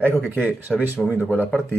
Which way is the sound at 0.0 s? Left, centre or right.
Right.